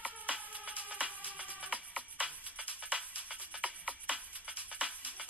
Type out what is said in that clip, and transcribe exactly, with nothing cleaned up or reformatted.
(no speech)